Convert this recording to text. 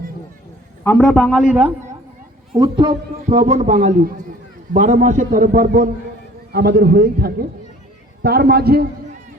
আমরা বাঙালিরা উৎসব প্রবণ বাঙালি, 12 মাসে 13 পার্বণ আমাদের হয়েই থাকে। তার মাঝে।